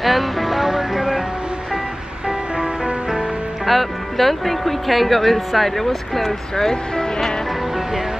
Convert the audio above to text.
And now we're gonna... I don't think we can go inside. It was closed, right? Yeah. Yeah.